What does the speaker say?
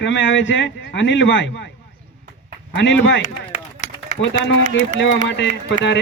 ક્રમે આવે છે અનિલભાઈ. અનિલભાઈ પોતાનું ગિફ્ટ લેવા માટે પધારે.